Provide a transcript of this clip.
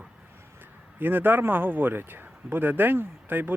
І недарма говорять, буде день, та й буде.